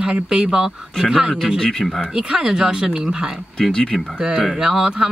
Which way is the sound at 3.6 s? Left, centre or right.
Centre.